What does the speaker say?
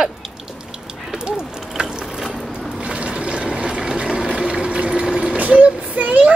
Cute.